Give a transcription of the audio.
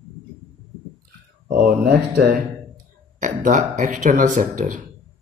और नेक्स्ट है the external sector.